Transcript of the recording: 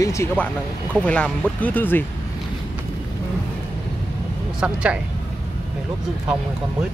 Anh chị các bạn là cũng không phải làm bất cứ thứ gì, sẵn chạy về lốp dự phòng còn mới.